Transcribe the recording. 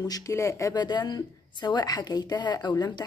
مشكلة أبدا سواء حكيتها أو لم.